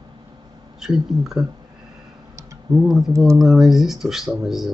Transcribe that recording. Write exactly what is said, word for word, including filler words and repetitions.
Четенько. Ну, надо было, наверное, здесь то же самое сделать.